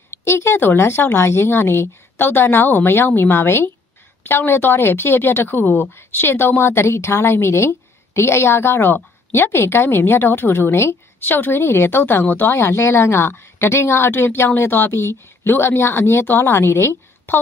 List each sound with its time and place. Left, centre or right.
0.1 s a woman's voice: left